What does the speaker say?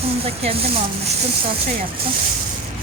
Bunu da kendim almıştım. Salça yaptım.